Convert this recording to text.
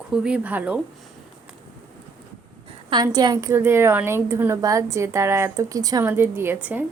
খুবই ভালো। আন্টি আঙ্কেলদের অনেক ধন্যবাদ যে তারা এত কিছু আমাদের দিয়েছে।